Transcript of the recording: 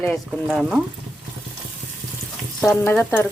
వేసుకుందాము. సన్నగా.